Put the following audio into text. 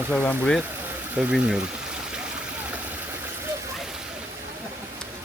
Mesela ben burayı tabii bilmiyordum.